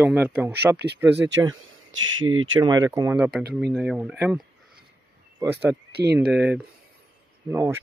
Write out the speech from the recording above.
Eu merg pe un 17 și cel mai recomandat pentru mine e un M. Ăsta tinde 19.